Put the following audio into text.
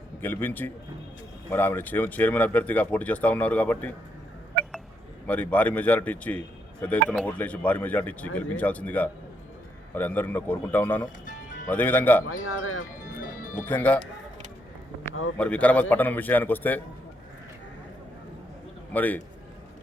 గెలిపించి మరి ఆవిడ చైర్మన్ అభ్యర్థిగా పోటీ చేస్తూ ఉన్నారు కాబట్టి మరి భారీ మెజారిటీ ఇచ్చి, పెద్ద ఎత్తున ఓట్లేసి భారీ మెజారిటీ ఇచ్చి గెలిపించాల్సిందిగా మరి అందరిని కూడా కోరుకుంటా ఉన్నాను. అదేవిధంగా ముఖ్యంగా మరి వికారాబాద్ పట్టణం విషయానికి వస్తే మరి.